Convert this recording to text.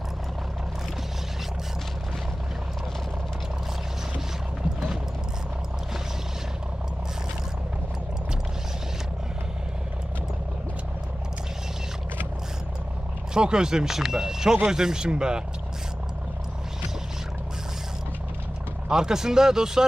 Çok özlemişim be. Çok özlemişim be. Arkasında dostlar.